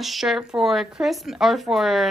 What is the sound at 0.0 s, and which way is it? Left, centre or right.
A woman's voice, centre.